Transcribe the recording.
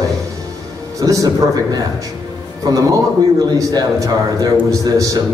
So this is a perfect match. From the moment we released Avatar, there was this